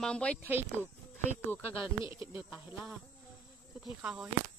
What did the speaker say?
Mangboi theitu, theitu ka ga neh kit diu ta hi la. Chu thei kha ho hi.